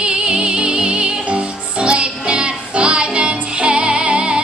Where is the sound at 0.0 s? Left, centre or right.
Right.